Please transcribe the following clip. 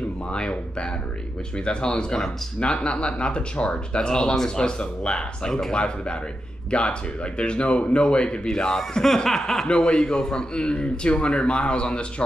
Mile battery, which means that's how long it's gonna, not the charge. That's how long it's supposed to last, like the life of the battery. Got to, like, there's no way it could be the opposite. No way you go from 200 miles on this charge.